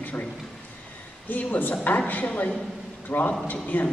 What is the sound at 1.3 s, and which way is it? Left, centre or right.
A man's voice, left.